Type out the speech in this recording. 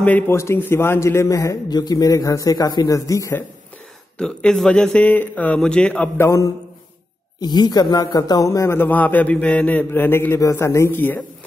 मेरी पोस्टिंग सिवान जिले में है, जो कि मेरे घर से काफ़ी नज़दीक है, तो इस वजह से मुझे अप डाउन ही करता हूँ मैं। मतलब वहाँ पे अभी मैंने रहने के लिए व्यवस्था नहीं की है।